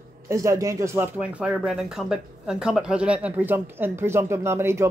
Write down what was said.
Is that dangerous left-wing firebrand incumbent president and presumptive nominee Joe